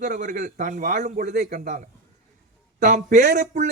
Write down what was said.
அவர்கள் தான் வாழும் பொழுதே கண்டாங்க. தாம் பேரப்பிள்ளை.